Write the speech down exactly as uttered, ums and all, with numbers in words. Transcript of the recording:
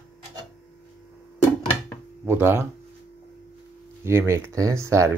Bu da yemekte servis.